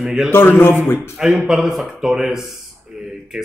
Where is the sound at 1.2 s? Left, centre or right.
Centre.